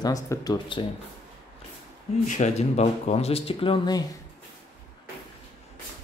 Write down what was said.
Гражданство Турции. И еще один балкон застекленный.